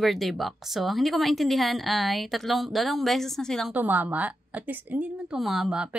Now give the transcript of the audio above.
Birthday box. So, ang hindi ko maintindihan ay dalawang beses na silang tumama. At least, hindi naman tumama.